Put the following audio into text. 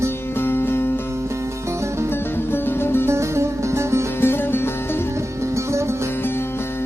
(no speech)